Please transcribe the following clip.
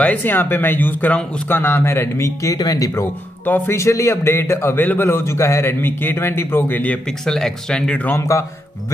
Device यहाँ पे मैं यूज कर रहा हूँ उसका नाम है Redmi K20 Pro। तो officially update available हो चुका है Redmi K20 Pro के लिए pixel extended ROM का।